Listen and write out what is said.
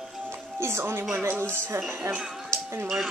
He's the only one that needs to have any more.